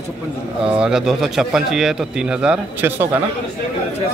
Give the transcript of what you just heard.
और अगर 256 चाहिए तो 3600 का ना।